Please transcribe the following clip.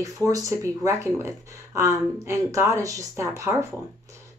force to be reckoned with. And God is just that powerful.